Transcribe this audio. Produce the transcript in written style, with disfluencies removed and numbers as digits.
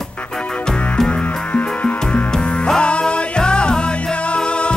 Ay, ay, ay.